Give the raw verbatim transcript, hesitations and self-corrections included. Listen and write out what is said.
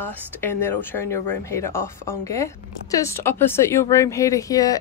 And that'll turn your room heater off on gas. Just opposite your room heater here.